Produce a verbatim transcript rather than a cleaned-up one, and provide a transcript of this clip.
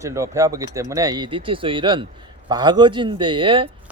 배합하기 때문에 이 rich soil은 막어진 데에.